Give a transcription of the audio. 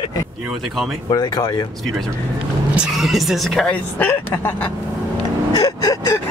You know what they call me? What do they call you? Speed Racer. Jesus Christ.